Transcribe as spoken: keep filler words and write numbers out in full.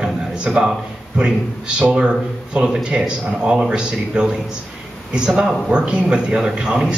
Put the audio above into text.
On that. It's about putting solar photovoltaics on all of our city buildings. It's about working with the other counties.